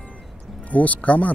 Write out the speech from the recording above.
Os camarões.